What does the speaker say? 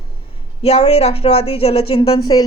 यावेळी राष्ट्रवादी जलचिंतन सेल.